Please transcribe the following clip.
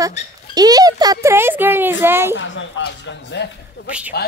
Ih, tá três garnizé. As garnizé?